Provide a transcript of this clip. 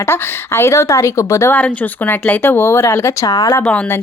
5వ తారీఖు బుధవారం చూసుకున్నట్లయితే ఓవరాల్గా చాలా బాగుందని.